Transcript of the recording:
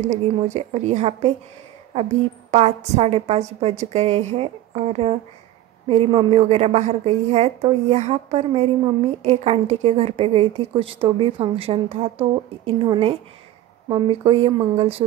लगी मुझे। और यहाँ पे अभी 5 साढ़े 5 बज गए हैं और मेरी मम्मी वगैरह बाहर गई है। तो यहाँ पर मेरी मम्मी एक आंटी के घर पे गई थी, कुछ तो भी फंक्शन था, तो इन्होंने मम्मी को ये मंगलसूत्र।